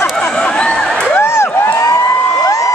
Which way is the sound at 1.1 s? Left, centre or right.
Left.